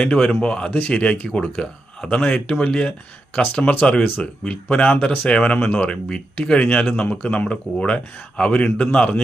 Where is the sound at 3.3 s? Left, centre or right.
Left.